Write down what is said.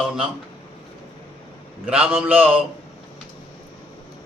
ఉన్నాం. గ్రామంలో.